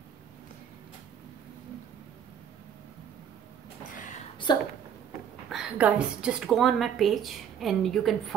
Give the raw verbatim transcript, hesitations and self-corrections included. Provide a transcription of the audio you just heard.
So guys, just go on my page and you can find.